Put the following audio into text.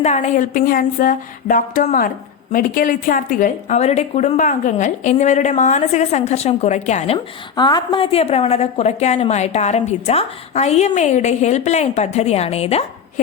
എന്താണ് helping hands? ഡോക്ടർമാർ, medical വിദ്യാർത്ഥികൾ, അവരുടെ കുടുംബാംഗങ്ങൾ എന്നിവരുടെ മാനസിക സംഘർഷം കുറയ്ക്കാനും ആത്മഹത്യാ പ്രവണത കുറയ്ക്കാനുമായിട്ട് ആരംഭിച്ച IMAയുടെ ഹെൽപ്പ് ലൈൻ പദ്ധതിയാണേത്?